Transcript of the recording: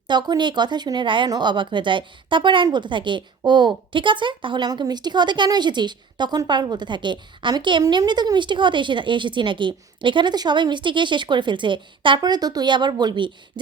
তখন এই কথা শুনে রায়ানও অবাক হয়ে যায়। তারপর রায়ান বলতে থাকে, ও ঠিক আছে, তাহলে আমাকে মিষ্টি খাওয়াতে কেন এসেছিস? তখন পারুল বলতে থাকে, আমি কি এমনি এমনি তোকে মিষ্টি খাওয়াতে এসেছি নাকি? এখানে তো সবাই মিষ্টি খেয়ে শেষ করে ফেলছে, তারপরে তো তুই আবার বলবি।